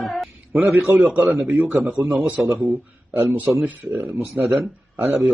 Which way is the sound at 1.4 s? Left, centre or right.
Right.